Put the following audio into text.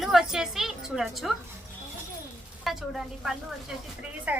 వచ్చేసి చూడొచ్చు. చూడండి, పళ్ళు వచ్చేసి త్రీ.